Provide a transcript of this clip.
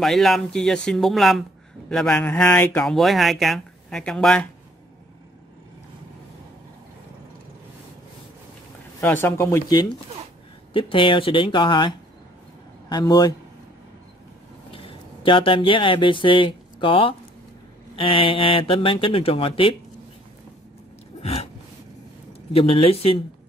75 chia cho sin 45 là bằng 2 cộng với 2 căn 3. Rồi xong câu 19. Tiếp theo sẽ đến câu 20. Cho tam giác ABC có AEA tính bán kính đường tròn ngoại tiếp. Dùng định lý sin.